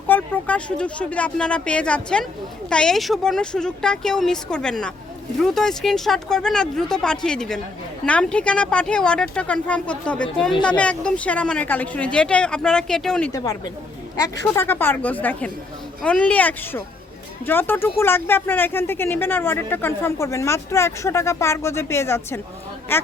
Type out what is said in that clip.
সকল প্রকার সুযোগ সুবিধা আপনারা পেয়ে যাচ্ছেন। তাই এই সুবর্ণ সুযোগটা কেউ মিস করবেন না। দ্রুত স্ক্রিনশট করবেন আর দ্রুত পাঠিয়ে দিবেন। নাম ঠিকানা পাঠিয়ে অর্ডারটা কনফার্ম করতে হবে। কম দামে একদম সেরা মানের কালেকশন, যেটা আপনারা কেটেও নিতে পারবেন। 100 টাকা পার গজ দেখেন, অনলি 100। যতটুকু লাগবে আপনারা এখান থেকে নেবেন আর অর্ডারটা কনফার্ম করবেন। মাত্র 100 টাকা পার গজে পেয়ে যাচ্ছেন।